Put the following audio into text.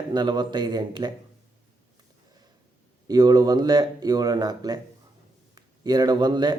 45 ಎಂಟ್ಲೆ, 7 ಒಂದ್ಲೆ, 7 ನಾಲ್ಕಲೆ, 2 ಒಂದ್ಲೆ.